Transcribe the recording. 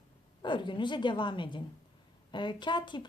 Örgünüze devam edin. Kağıt.